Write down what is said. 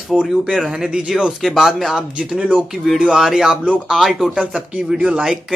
For you पे रहने दीजिएगा। उसके बाद में आप जितने लोग की वीडियो आ रही है आप लोग ऑल टोटल सबकी वीडियो लाइक।